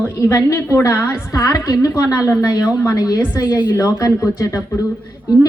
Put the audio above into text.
ఇవన్నీ కూడా స్టార్కి ఎన్ని కోణాలు ఉన్నాయో మన యేసయ్య ఈ లోకానికి వచ్చేటప్పుడు ఇన్ని.